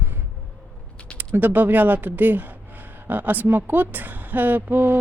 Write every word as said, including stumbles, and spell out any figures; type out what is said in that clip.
Добавляла туди осмокот по.